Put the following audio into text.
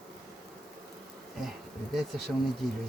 Прийдеться ще в неділю.